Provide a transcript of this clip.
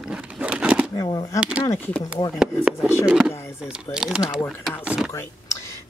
Now, I'm trying to keep them organized as I show you guys this, but it's not working out so great.